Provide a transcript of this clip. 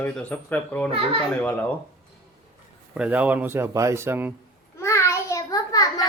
હોય તો સબસ્ક્રાઈબ કરવાનું ભૂલતા નહીં વાલા હો. આપણે જવાનું છે ભાઈ સંગ.